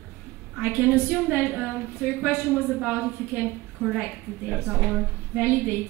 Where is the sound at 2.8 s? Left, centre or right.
Right.